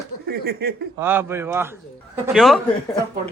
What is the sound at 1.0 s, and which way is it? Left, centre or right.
A man's voice, centre.